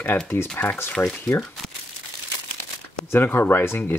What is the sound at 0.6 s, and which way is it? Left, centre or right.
Speech, left.